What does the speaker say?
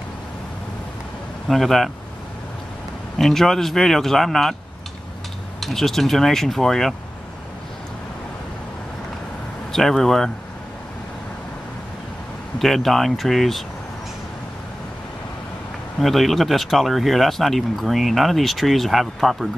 Look at that. Enjoy this video, because I'm not. It's just information for you. It's everywhere. Dead, dying trees. Look at this color here. That's not even green. None of these trees have a proper